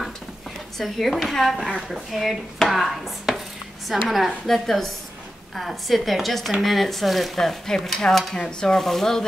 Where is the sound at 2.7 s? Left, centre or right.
Centre.